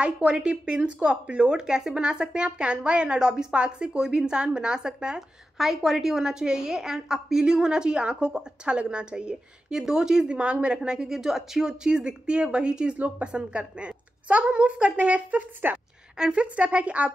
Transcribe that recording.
High quality pins को upload कैसे बना सकते हैं आप? Canva and Adobe spark से कोई भी इंसान बना सकता है। हाई क्वालिटी होना चाहिए एंड अपीलिंग होना चाहिए, आंखों को अच्छा लगना चाहिए। ये दो चीज़ दिमाग में रखना है, क्योंकि जो अच्छी चीज़ दिखती है वही चीज़ लोग पसंद करते हैं। सो अब हम मूव करते हैं fifth step. And fifth step है कि आप